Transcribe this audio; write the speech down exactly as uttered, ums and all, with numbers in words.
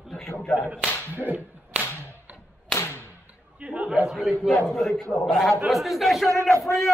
Come, guys. That's really close. That's really close. But I have to. Is this not short enough for you?